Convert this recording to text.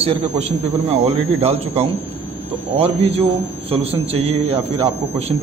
Year के question paper मैं already डाल चुका हूँ, तो और भी जो सोल्यूशन चाहिए या फिर आपको क्वेश्चन।